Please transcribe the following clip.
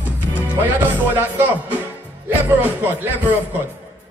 But you don't know that go. Level of cut, level of cut.